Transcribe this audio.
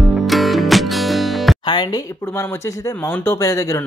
Hi అండి, ఇప్పుడు మనం వచ్చేసి అయితే మౌంట్ ఓపెరా దగ్గర ఉన్నాం.